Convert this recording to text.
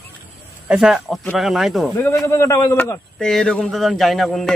আচ্ছা, অত টাকা নাই তো। বেগো বেগো বেগো টাকা বেগো বেগো। তো এরকম তো আমি যাই না কোন।